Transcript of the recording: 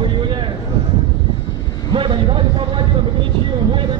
Являются. Вот они, давайте поаплодируем, покричим. Вот они.